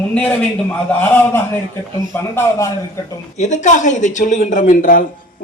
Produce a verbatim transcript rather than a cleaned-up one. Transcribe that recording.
முன்னேற வேண்டும். அது ஆறாவதாக இருக்கட்டும், பன்னெண்டாவதாக இருக்கட்டும். எதுக்காக இதை சொல்லுகின்றோம் என்றால்.